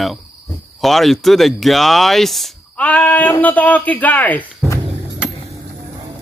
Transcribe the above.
How are you today, guys? I am not okay, guys.